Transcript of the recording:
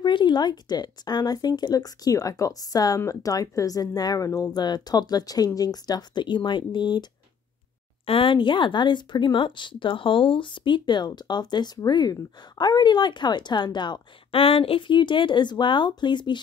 Really liked it, and I think it looks cute. I've got some diapers in there and all the toddler changing stuff that you might need. And yeah, that is pretty much the whole speed build of this room. I really like how it turned out, and if you did as well, please be